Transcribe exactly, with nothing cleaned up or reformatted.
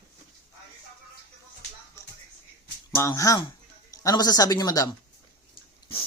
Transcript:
Maanghang. Ano masasabi niyo, madam?